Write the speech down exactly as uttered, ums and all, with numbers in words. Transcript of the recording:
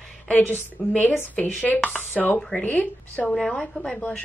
And it just made his face shape so pretty. So now I put my blush